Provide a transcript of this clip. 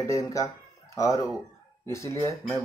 है इनका। और इसीलिए मैं।